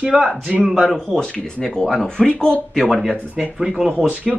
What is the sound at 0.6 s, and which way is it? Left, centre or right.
Speech, centre.